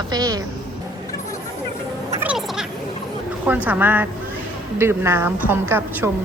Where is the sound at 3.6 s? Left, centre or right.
Centre.